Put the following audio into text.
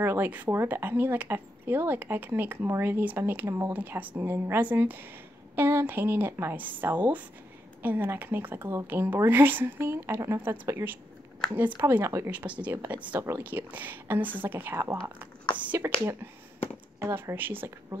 Like four, but I mean, like, I feel like I can make more of these by making a mold and casting it in resin and painting it myself. And then I can make like a little game board or something. I don't know if that's what you're, it's probably not what you're supposed to do, but it's still really cute. And this is like a catwalk. Super cute. I love her. She's like really